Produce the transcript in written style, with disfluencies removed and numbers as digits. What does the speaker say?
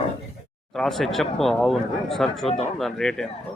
Cross HF ఆవు ఉంది, ఒకసారి చూద్దాం దాని రేట్ ఎంతో.